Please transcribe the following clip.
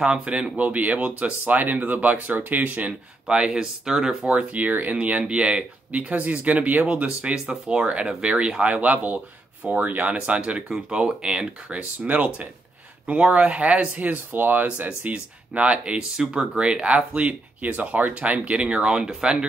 Confident will be able to slide into the Bucks rotation by his third or fourth year in the NBA because he's going to be able to space the floor at a very high level for Giannis Antetokounmpo and Khris Middleton. Nwora has his flaws as he's not a super great athlete. He has a hard time getting around defenders.